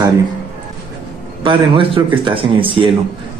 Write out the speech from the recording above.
Padre nuestro que estás en el cielo,